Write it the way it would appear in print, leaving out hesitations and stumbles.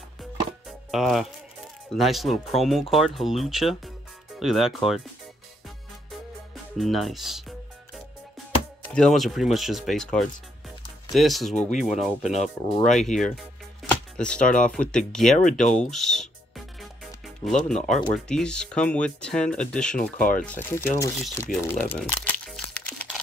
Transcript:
Nice little promo card, Hawlucha. Look at that card. Nice. The other ones are pretty much just base cards. This is what we want to open up right here. Let's start off with the Gyarados. Loving the artwork. These come with 10 additional cards. I think the other ones used to be 11.